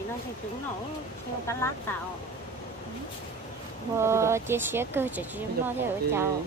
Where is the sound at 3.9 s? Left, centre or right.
Centre.